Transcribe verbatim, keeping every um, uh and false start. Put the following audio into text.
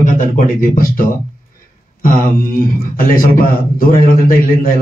ಅಂತ ಅನ್ಕೊಂಡಿದ್ವಿ ಫಸ್ಟು. ಅಲ್ಲೇ ಸ್ವಲ್ಪ ದೂರ ಇರೋದ್ರಿಂದ ಇಲ್ಲಿಂದ.